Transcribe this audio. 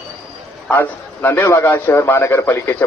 आज नांदेड वाघाळा शहर महानगरपालिकेच्या.